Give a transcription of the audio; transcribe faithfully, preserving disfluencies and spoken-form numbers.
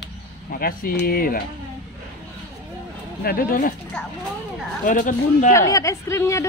Makasih lah. Nah, ada lah. Dekat bunda. Oh, dekat bunda. Kita lihat es krimnya dulu.